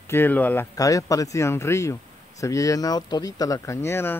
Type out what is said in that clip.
Que las calles parecían río. Se había llenado todita la cañera.